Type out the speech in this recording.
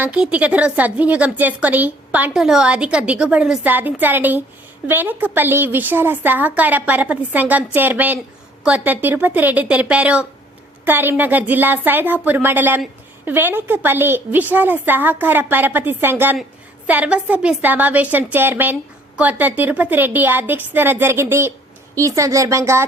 సాంకేతికతను సద్వినియోగం చేసుకుని పంటలో అధిక దిగుబడులు సాధించాలని వెనకపల్లి విశాల సహకార పరపతి సంఘం చైర్మన్ కొత్త తిరుపతి రెడ్డి తెలిపారు. కరీంనగర్ జిల్లా సైదాపూర్ మండలం వెనకపల్లి విశాల సహకార పరపతి సంఘం సర్వసభ్య సమావేశం చైర్మన్ కొత్త తిరుపతి రెడ్డి అధ్యక్షతన జరిగింది. ఈ సందర్భంగా